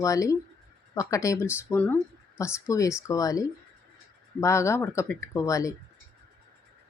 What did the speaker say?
1 table spoon పసుపు వేసుకోవాలి. బాగా ఉడకపెట్టుకోవాలి.